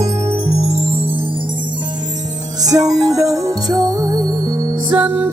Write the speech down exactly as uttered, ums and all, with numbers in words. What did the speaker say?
Dòng đời trôi dần.